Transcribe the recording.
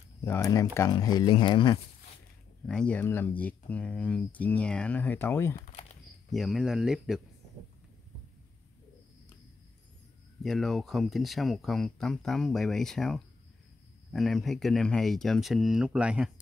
Rồi anh em cần thì liên hệ em ha. Nãy giờ em làm việc chuyện nhà nó hơi tối, giờ mới lên clip được. Zalo 0961088776. Anh em thấy kênh em hay cho em xin nút like ha.